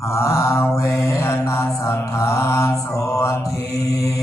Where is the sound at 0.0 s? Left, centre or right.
Left.